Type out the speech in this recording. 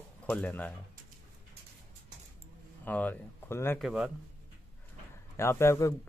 खोल लेना है। और खोलने के बाद यहाँ पे आपको